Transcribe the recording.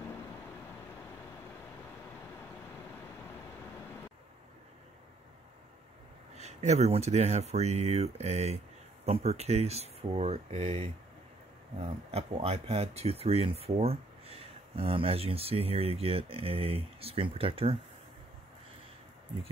Hey everyone, today I have for you a bumper case for a Apple iPad 2, 3, and 4. As you can see here, you get a screen protector. You